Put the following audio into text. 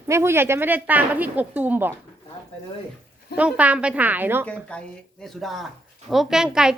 แม่ผู้ใหญ่จะไม่ได้ตามไปที่กกตูมบอก ตามไปเลย ต้องตามไปถ่ายเนาะ แกงไก่เมสุดา โอ้แกงไก่